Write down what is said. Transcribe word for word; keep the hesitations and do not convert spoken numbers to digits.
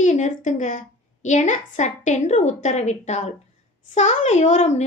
நிறுத்துங்க என சட்டென்று உத்தரவிட்டாள். சாலையோரம்.